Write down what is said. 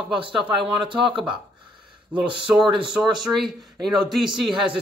About stuff I want to talk about. A little sword and sorcery. And you know, DC has